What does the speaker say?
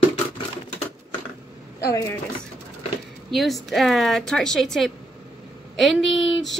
Oh, right here it is. Used Tarte Shape Tape Indie.